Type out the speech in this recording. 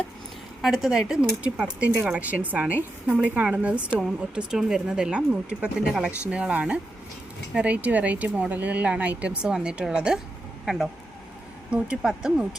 അടുത്തതായിട്ട് 110-ന്റെ കളക്ഷൻസ് ആണ്. നമ്മൾ ഈ കാണുന്നത് സ്റ്റോൺ, ഒറ്റ സ്റ്റോൺ വരുന്നതെല്ലാം 110-ന്റെ കളക്ഷനുകളാണ്. വെറൈറ്റി വെറൈറ്റി മോഡലുകളിലാണ് ഐറ്റംസ് വന്നിട്ടുള്ളത്. കണ്ടോ, 110-ഉം.